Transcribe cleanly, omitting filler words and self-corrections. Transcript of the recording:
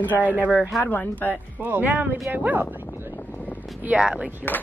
I never had one, but now maybe I will. Yeah, like he.